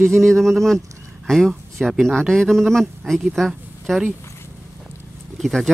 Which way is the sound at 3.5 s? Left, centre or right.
Centre.